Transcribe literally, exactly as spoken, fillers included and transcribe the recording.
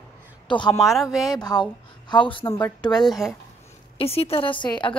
तो हमारा व्यय भाव house number twelve है। इसी तरह से अगर।